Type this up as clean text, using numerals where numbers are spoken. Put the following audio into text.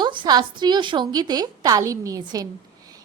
শাস্ত্রীয় সঙ্গীতে তালিম নিয়েছেন।